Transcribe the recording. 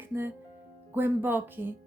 Piękny, głęboki.